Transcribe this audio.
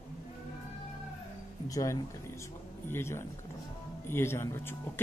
Join करिए इसको, ये ज्वाइन करो, ये ज्वाइन बच्चों, ओके।